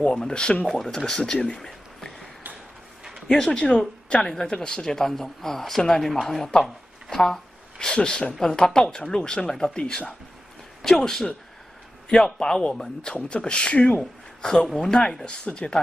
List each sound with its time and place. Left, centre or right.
0.0 s speech: left
0.7 s speech: centre
3.3 s speech: centre
13.1 s speech: left
14.4 s speech: centre